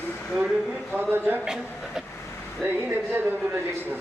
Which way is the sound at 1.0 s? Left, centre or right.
Right.